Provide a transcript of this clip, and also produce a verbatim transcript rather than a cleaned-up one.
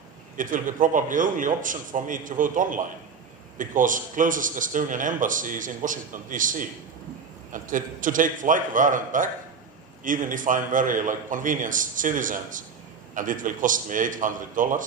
It will be probably only option for me to vote online, because closest Estonian embassy is in Washington, D C. And to, to take flight there and back, even if I'm very like convenienced citizens, and it will cost me eight hundred dollars.